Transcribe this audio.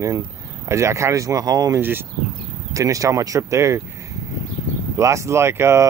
And I kind of just went home and just finished out my trip there. Lasted like